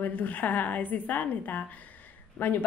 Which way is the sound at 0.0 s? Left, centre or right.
Left.